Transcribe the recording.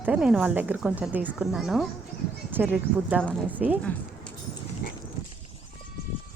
నేను వాళ్ళ దగ్గర కొంచెం తీసుకున్నాను చెర్రీకి పుద్దామనేసి.